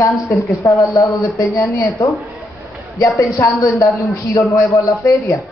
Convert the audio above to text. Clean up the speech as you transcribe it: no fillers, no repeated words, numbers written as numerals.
Gánster que estaba al lado de Peña Nieto, ya pensando en darle un giro nuevo a la feria.